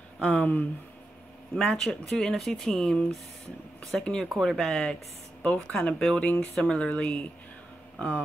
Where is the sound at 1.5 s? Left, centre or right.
Centre.